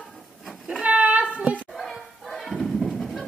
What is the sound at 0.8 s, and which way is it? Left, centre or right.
Child singing, right.